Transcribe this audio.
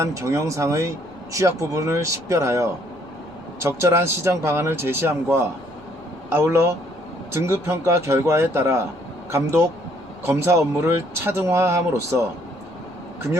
경영상의 취약 부분을 식별하여 적절한 시정 방안을 제시함과 아울러 등급평가 결과에 따라 감독, 검사 업무를 차등화함으로써 금융.